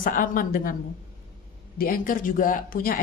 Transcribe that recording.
Aman denganmu. The Anchor juga punya.